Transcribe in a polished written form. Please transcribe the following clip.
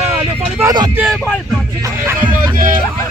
Eu falei, vai bater, vai bater.